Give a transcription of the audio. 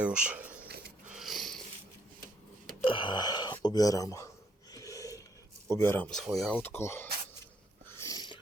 Już ubieram swoje autko.